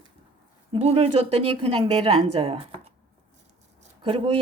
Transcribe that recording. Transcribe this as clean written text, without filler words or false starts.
물을 줬더니 그냥 내려앉아요. 그리고.